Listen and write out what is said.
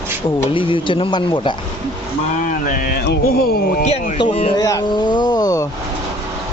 โอ้โหรีวิวจนน้ำมันหมดอ่ะ มาแล้ว โอ้โหเกลี้ยงตูดเลยอ่ะ โอ้